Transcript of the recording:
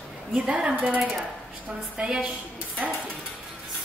Недаром говорят, что настоящие писатели.